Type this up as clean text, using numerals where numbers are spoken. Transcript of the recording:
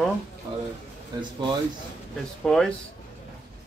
آره. Spice. Spice.